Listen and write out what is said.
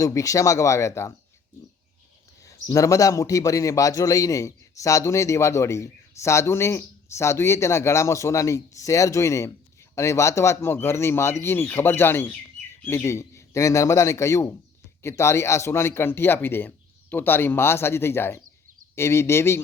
ભિક્ષા માગવા આવ્યા હતા. નર્મદા મુઠ્ઠી ભરીને બાજરો લઈને સાધુને દેવા દોડી. સાધુએ તેના ગળામાં સોનાની શેર જોઈને અને વાત વાતમાં ઘરની માંદગીની ખબર જાણી લીધી. તેણે નર્મદાને કહ્યું કે તારી આ સોનાની કંઠી આપી દે તો તારી મા સાજી થઈ જાય. એવી દેવી.